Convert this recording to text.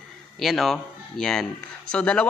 Yan oh, yan. So, dalawa.